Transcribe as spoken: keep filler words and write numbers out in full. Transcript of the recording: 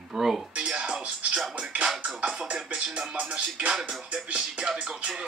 Bro. In your house, strapped with a calico. I fuck that bitch in the mouth, now she gotta go. That bitch, she gotta go.